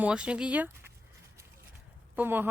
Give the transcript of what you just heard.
Помощник є. Помагає.